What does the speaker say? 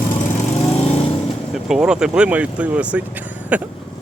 І повороти блимають, той висить.